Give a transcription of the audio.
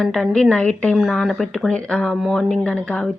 అంటండి night time నానబెట్టుకుని morning కనుక అవి.